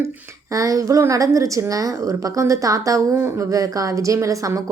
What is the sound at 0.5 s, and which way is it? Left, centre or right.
A woman's voice, right.